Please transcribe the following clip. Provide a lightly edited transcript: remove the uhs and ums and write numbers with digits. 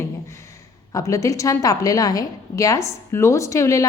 आहे. आपलं तेल छान तापलेलं आहे. गॅस लोच ठेवलेला.